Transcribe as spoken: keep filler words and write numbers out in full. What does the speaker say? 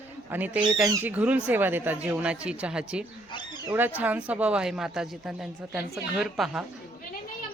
आणि ते त्यांची घरून सेवा देतात जेवणाची, चहाची. एवढा छान स्वभाव आहे माताजीचा त्यांचं. त्यांचं घर पहा.